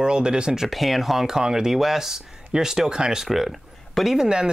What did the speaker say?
World that isn't Japan, Hong Kong, or the US, you're still kind of screwed. But even then, the